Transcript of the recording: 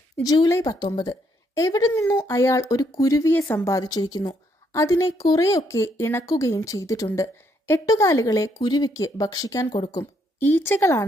July 19. എവിടെ നിന്നോ അയാൾ ഒരു കുരുവിയെ സമ്പാദിച്ചിരിക്കുന്നു. അതിനെ കുറെയൊക്കെ ഇണക്കുകയും ചെയ്തിട്ടുണ്ട്. എട്ടുകാലികളെ കുരുവിക്ക് ഭക്ഷിക്കാൻ കൊടുക്കും. ഈച്ചകളാണ്.